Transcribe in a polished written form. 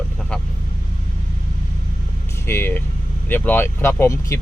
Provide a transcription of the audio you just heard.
นะครับ โอเค เรียบร้อยครับผมคลิป